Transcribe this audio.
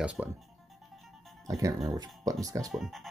Gas button. I can't remember which button is the gas button.